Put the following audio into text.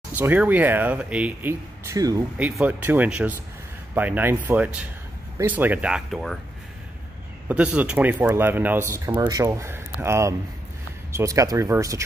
So here we have a 8 foot 2 inches by 9 foot, basically like a dock door. But this is a 2411 now. This is commercial. So it's got the reverse.